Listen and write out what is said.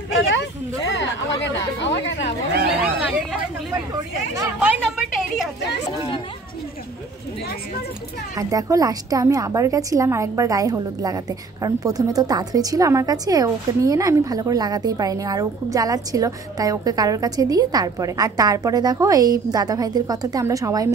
আর দেখো লাস্টে আমি আবার গেছিলাম আরেকবার গায়ে হলুদ লাগাতে, কারণ প্রথমে তো তাঁত হয়েছিল আমার কাছে, ওকে নিয়ে না আমি ভালো করে লাগাতেই পারিনি, আর ও খুব জ্বালাচ্ছিল, তাই ওকে কারোর কাছে দিয়ে তারপরে দেখো এই দাদা ভাইদের কথাতে আমরা সবাই।